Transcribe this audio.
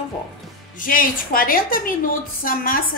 Eu volto. Gente, 40 minutos a massa.